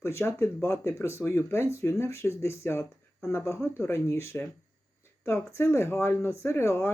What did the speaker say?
Почати дбати про свою пенсію не в 60, а набагато раніше. Так, це легально, це реально.